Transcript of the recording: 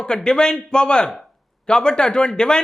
ఒక divine power. కాబట్టి అటువంటి డివైన్